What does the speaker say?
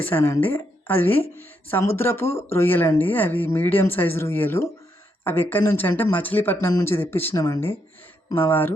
చేశానండి. అవి సముద్రపు రొయ్యలండి. అవి మీడియం సైజు రొయ్యలు. అవి ఎక్కడి నుంచి అంటే మచిలీపట్నం నుంచి తెప్పించినామండి మా వారు.